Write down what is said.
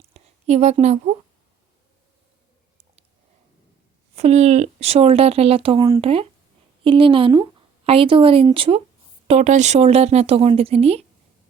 ಇವಾಗ ನಾವು full shoulder ಎಲ್ಲ ತೊಗೊಂಡ್ರೆ ಇಲ್ಲಿ ನಾನು 5.5 ಇಂಚು ಟೋಟಲ್ ಶೋಲ್ಡರ್ನ ತೊಗೊಂಡಿದ್ದೀನಿ.